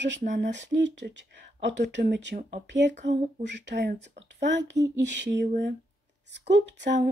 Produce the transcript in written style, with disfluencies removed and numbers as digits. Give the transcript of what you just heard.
Możesz na nas liczyć. Otoczymy cię opieką, użyczając odwagi i siły. Skup całą